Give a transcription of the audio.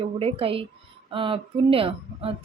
एवढे काही पुण्य.